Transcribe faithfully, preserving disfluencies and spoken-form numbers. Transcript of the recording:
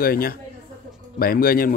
Nhá. bảy mươi nhân.